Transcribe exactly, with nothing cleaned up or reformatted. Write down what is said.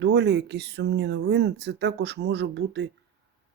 Долі, якісь сумні новини. Це також може бути.